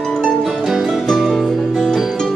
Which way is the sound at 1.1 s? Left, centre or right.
Centre.